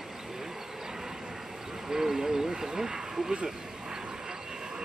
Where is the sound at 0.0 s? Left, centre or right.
Centre.